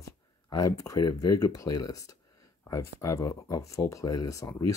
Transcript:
I have created a very good playlist. I have a full playlist on